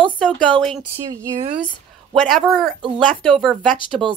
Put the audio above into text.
Also going to use whatever leftover vegetables.